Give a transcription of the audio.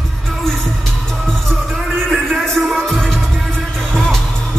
So don't even ask him, I play no games at the bar.